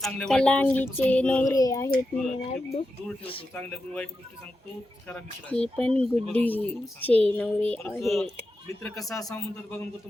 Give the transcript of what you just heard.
चांगल्या वाईट कलांगीचे नवरे आहेत म्हणून. दूर ठेवतो, चांगल्या वाईट गोष्टी सांगतो, खरा मित्र आहे. ही पण गुड्डीचे नवरे आहेत. मित्र कसा असावा म्हणतात बघून.